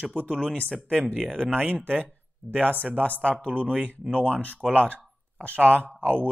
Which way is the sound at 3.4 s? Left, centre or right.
Right.